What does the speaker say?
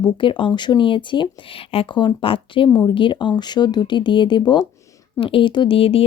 বুকের অংশ নিয়েছি। এখন পাত্রে মুরগির অংশ দুটি দিয়ে দেব। এই তো দিয়ে।